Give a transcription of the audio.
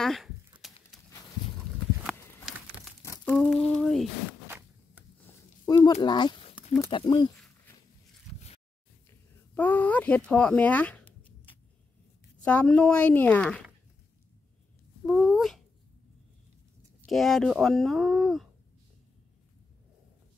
โอ้ย อุ้ย มดหลาย มดกัดมือ ป๊าด เห็ดเผาะแหม สามหน่วยเนี่ย อุ้ย แก่หรืออ่อนเนาะ